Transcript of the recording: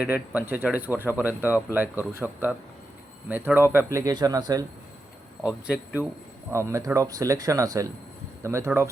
45 वर्षापर्यंत अप्लाय करू शकतात. Method of application असेल, objective method of selection असेल, the method of.